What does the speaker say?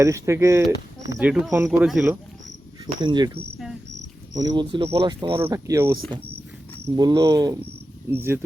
Paris থেকে জেঠু phone করেছিল, সুখেন জেঠু। উনি বলছিল, পলাশ তোমার ওটা কি অবস্থা? বলল যে।